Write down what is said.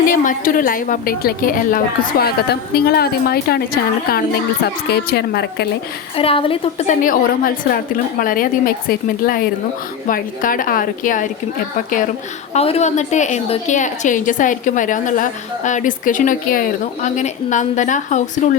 മറ്റൊരു ലൈവ് അപ്ഡേറ്റിലേക്ക് എല്ലാവർക്കും സ്വാഗതം. നിങ്ങൾ ആദ്യമായിട്ടാണ് ചാനൽ കാണുന്നതെങ്കിൽ സബ്സ്ക്രൈബ് ചെയ്യാൻ മറക്കല്ലേ. രാവിലെ തൊട്ട് തന്നെ ഓരോ മത്സരാർത്ഥികളും വളരെയധികം എക്സൈറ്റ്മെൻറ്റിലായിരുന്നു. വൈൽഡ് കാർഡ് ആരൊക്കെ ആയിരിക്കും, എപ്പോൾ കയറും, അവർ വന്നിട്ട് എന്തൊക്കെ ചേഞ്ചസ് ആയിരിക്കും വരിക എന്നുള്ള ഡിസ്കഷനൊക്കെ ആയിരുന്നു. അങ്ങനെ നന്ദന ഹൗസിനുള്ളിൽ.